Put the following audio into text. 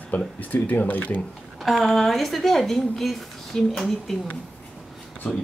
But you still eating or not eating? Yesterday I didn't give him anything. So.